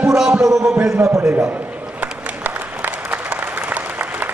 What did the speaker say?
आप लोगों को भेजना पड़ेगा।